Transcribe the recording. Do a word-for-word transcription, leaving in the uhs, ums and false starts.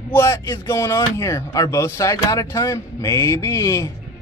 What is going on here? Are both sides out of time? Maybe.